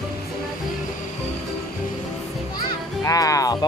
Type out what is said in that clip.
อ้าว